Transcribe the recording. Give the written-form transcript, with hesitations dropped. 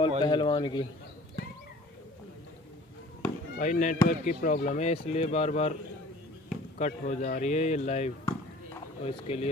पहलवान की। भाई नेटवर्क की प्रॉब्लम है, इसलिए बार बार कट हो जा रही है ये लाइव, तो इसके लिए।